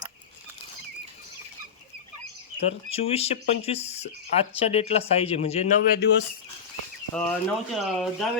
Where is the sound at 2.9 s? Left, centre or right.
Centre.